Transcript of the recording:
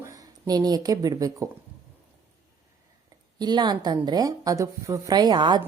ನೆನೆಯೋಕ್ಕೆ ಬಿಡಬೇಕು. ಇಲ್ಲ ಅಂತಂದರೆ ಅದು ಫ್ರೈ ಆದ.